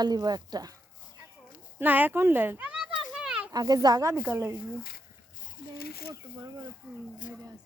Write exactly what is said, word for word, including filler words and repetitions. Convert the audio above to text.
লিব একটা না এখন লে, আগে জায়গা দিকা লাগবি। কত বড় বড় ফুল ধরে আছে।